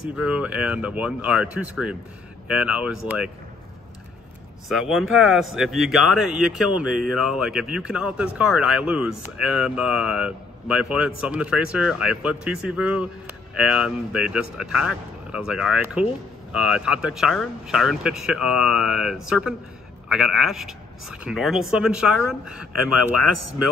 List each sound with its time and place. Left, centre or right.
0.0 s speech: centre
4.6 s speech: centre